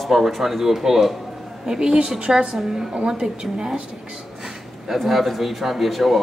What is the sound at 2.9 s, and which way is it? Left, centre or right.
Speech, right.